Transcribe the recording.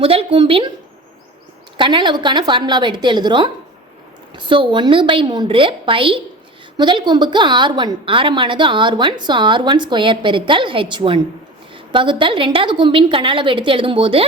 முதல் கூம்பின் கன அளவுக்கான ஃபார்முலாவை எடுத்து எழுதுகிறோம். ஸோ 1/3 பை முதல் கூம்புக்கு R1, ஆரமானது R1. So R1 square பெருக்கல் H1 வகுத்தல் ரெண்டாவது கூம்பின் கன அளவு எடுத்து எழுதும்போது.